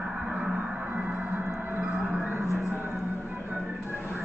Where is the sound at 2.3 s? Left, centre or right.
Right.